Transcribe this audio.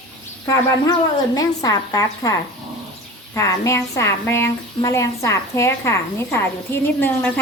ค่ะบ้านเฮาว่าเอิ้นแมงสาบกัดค่ะ ค่ะ แมงสาบแมลงสาบแท้ค่ะ นี่ค่ะ อยู่ที่นิดนึงนะคะ